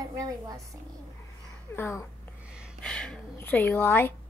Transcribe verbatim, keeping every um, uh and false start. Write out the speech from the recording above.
It really was singing. Oh. So you lie?